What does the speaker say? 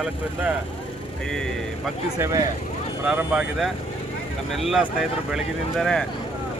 4ರಿಂದ ಈ ಭಕ್ತಿ ಸೇವೆ ಪ್ರಾರಂಭ ಆಗಿದೆ. ನಮ್ಮೆಲ್ಲ ಸ್ನೇಹಿತರು ಬೆಳಗಿನಿಂದಲೇ.